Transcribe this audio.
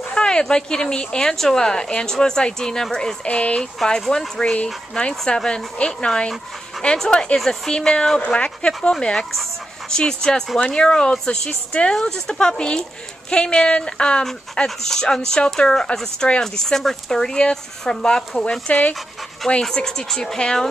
Hi, I'd like you to meet Angela. Angela's ID number is A5139789. Angela is a female black pit bull mix. She's just 1 year old, so she's still just a puppy. Came in on the shelter as a stray on December 30th from La Puente, weighing 62 pounds.